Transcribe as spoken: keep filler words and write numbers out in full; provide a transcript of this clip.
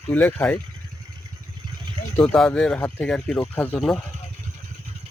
তুলে খায়, তো তাদের হাত থেকে আর কি রক্ষার জন্য।